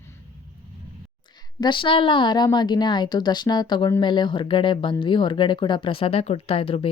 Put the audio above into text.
ದರ್ಶನ ಎಲ್ಲ ಆರಾಮಾಗಿಯೇ ಆಯಿತು. ದರ್ಶನ ತಗೊಂಡ್ಮೇಲೆ ಹೊರಗಡೆ ಬಂದ್ವಿ. ಹೊರಗಡೆ ಕೂಡ ಪ್ರಸಾದ ಕೊಡ್ತಾಯಿದ್ರು.